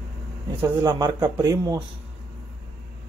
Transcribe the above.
Esta es de la marca Primos.